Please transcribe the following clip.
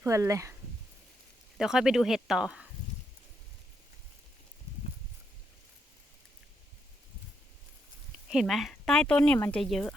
เพลินเลย เดี๋ยวค่อยไปดูเห็ดต่อ เห็นไหมใต้ต้นเนี่ยมันจะเยอะ